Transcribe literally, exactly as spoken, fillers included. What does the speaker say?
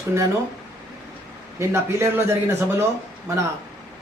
ఉన్నాను. నిన్న పీలేరులో జరిగిన సభలో మన.